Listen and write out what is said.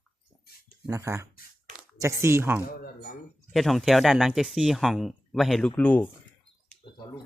นะคะ จักสี่ห้อง เฮ็ดห้องแถวด้านหลังจักสี่ห้องไว้ให้ลูกๆ